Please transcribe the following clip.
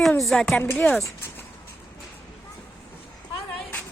Zaten biliyoruz.